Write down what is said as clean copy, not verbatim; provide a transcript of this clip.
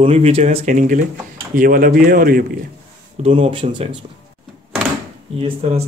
दोनों ही फीचर हैं स्कैनिंग के लिए, ये वाला भी है और ये भी है, तो दोनों ऑप्शन हैं इसमें। ये इस तरह से।